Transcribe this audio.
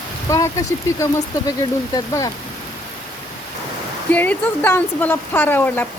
पहा कशी पिकं मस्तपैकी डुलतात बघा. केळीचाच डान्स मला फार आवडला.